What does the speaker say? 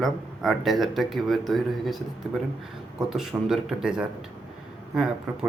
আর ডেজার্টটা কীভাবে তৈরি হয়ে গেছে দেখতে পারেন, কত সুন্দর একটা ডেজার্ট। হ্যাঁ, আপনার।